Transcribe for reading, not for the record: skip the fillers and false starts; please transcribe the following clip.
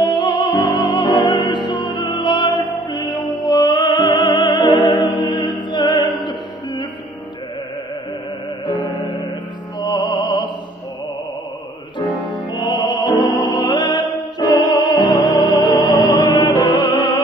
Why should life be well its end if death's the salt of all enjoyment?